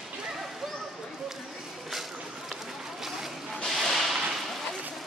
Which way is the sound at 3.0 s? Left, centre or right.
Centre.